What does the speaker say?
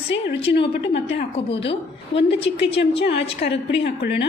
ರುಚಿ ನೋಡ್ಬಿಟ್ಟು ಮತ್ತೆ ಹಾಕೋಬೋದು. ಒಂದು ಚಿಕ್ಕ ಚಮಚ ಆಚ್ ಖಾರದ ಪುಡಿ ಹಾಕೊಳ್ಳೋಣ.